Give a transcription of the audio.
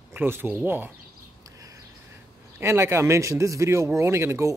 close to a wall. And like I mentioned, this video, we're only going to go